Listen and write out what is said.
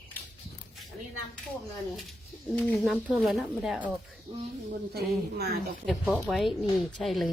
อันนี้น้ำท่วมเลยนี่ น้ำท่วมแล้วนะไม่ได้ออก บนทะเลมาจาก แต่เพาะไว้นี่ใช่เลย